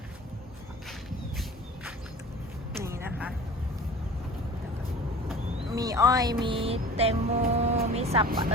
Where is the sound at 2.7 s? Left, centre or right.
Centre.